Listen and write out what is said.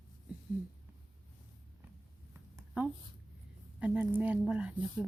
เอ้า อันนั้นแม่นบ่ล่ะ เดี๋ยวไป